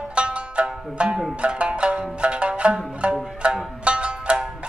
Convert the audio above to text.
(no speech)